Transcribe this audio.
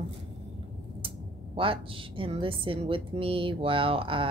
Watch and listen with me while